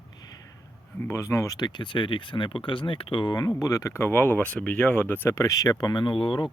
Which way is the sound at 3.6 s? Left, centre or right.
Left.